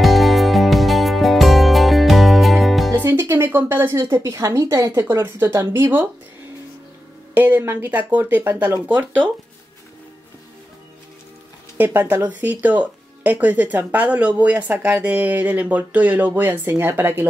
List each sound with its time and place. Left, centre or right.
0.0 s music: centre
2.9 s music: right
3.3 s a woman's voice: right
7.3 s speech: right
11.8 s speech: right